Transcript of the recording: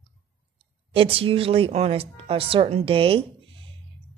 It's usually on a certain day.